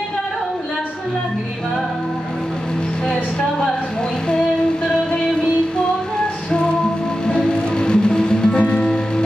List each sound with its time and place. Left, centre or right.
7.2 s music: left
8.5 s music: left